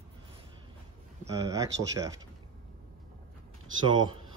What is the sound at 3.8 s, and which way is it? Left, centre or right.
Speech, centre.